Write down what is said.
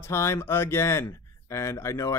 Time again. And I know